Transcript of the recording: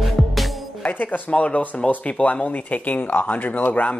I take a smaller dose than most people. I'm only taking 100 milligrams.